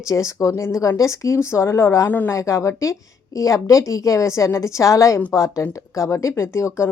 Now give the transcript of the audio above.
చేసుకోండి. ఎందుకంటే స్కీమ్స్ త్వరలో రానున్నాయి కాబట్టి ఈ అప్డేట్ ఈకేవైసీ అన్నది చాలా ఇంపార్టెంట్. కాబట్టి ప్రతి ఒక్కరు.